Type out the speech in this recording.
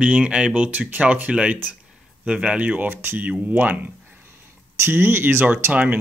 Being able to calculate the value of T1. T is our time in